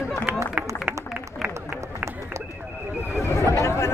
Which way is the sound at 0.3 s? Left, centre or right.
Right.